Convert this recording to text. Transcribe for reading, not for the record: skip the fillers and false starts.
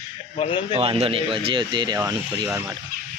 વાંધો નહીં, જે તે રહેવાનું થોડી વાર માટે.